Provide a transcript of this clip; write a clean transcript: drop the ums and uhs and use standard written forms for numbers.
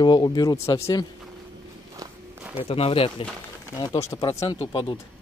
Его уберут совсем, это навряд ли. Но то, что проценты упадут.